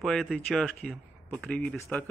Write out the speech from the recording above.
По этой чашке, покривили стакан.